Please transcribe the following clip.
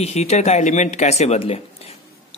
Heater का element कैसे बदले।